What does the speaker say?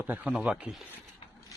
এখনো বাকি।